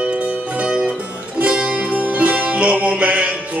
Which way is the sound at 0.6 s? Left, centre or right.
Centre.